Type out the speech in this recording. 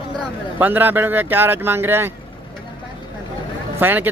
15 भेड़ों का क्या रेट मांग रहे हैं? फाइनल?